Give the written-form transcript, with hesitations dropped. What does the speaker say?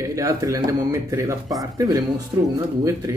Le altre le andiamo a mettere da parte, ve le mostro: 1, 2, 3,